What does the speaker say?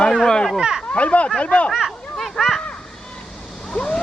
아이고 아이고. 잘 봐, 잘 봐. 가!